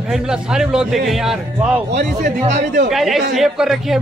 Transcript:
मिला सारे व्लॉग देखे यार। वाओ। और इसे दिखा भी दो। गाइस सेव कर रखी है।